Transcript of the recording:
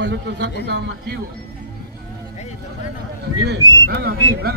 El otro saco estaba más chivo. Aquí ves, Brandon, aquí, Brandon.